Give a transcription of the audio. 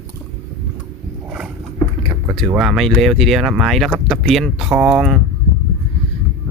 ครับก็ถือว่าไม่เลวทีเดียวนะมาอีกแล้วครับตะเพียนทอง